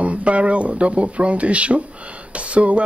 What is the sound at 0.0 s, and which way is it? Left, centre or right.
Speech, right.